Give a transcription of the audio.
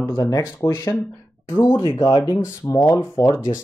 To the next question, true regarding small for